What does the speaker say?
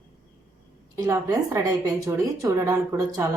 ఇలా friends ready అయిపోయింది చూడడానికి కూడా చాలా.